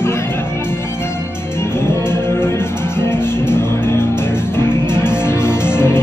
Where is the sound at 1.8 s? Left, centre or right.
Left.